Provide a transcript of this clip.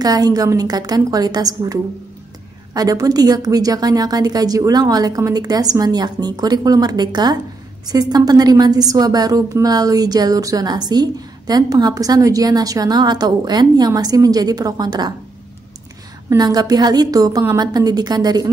Hingga meningkatkan kualitas guru. Adapun tiga kebijakan yang akan dikaji ulang oleh Kemendikdasmen yakni Kurikulum Merdeka, sistem penerimaan siswa baru melalui jalur zonasi, dan penghapusan ujian nasional atau UN yang masih menjadi pro kontra. Menanggapi hal itu, pengamat pendidikan dari